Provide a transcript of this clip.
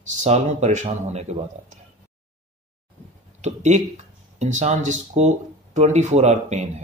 सालों परेशान होने के बाद आता है। तो एक इंसान जिसको 24 our pen है।